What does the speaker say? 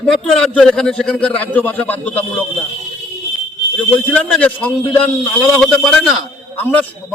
একমাত্র রাজ্য যেখানে সেখানকার রাজ্য ভাষা বাধ্যতামূলক না। ওই যে বলছিলাম না যে সংবিধান আলাদা হতে পারে না, আমরা।